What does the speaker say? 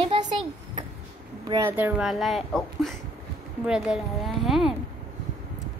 मेरे पास एक ब्रदर वाला है, ओ ब्रदर वाला है।